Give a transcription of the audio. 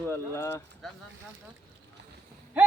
আল্লাহ।